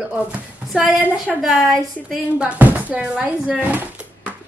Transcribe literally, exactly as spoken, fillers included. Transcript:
Loob. So, ayan na siya, guys. Ito yung bottle sterilizer.